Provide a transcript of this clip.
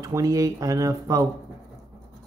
28 NFL.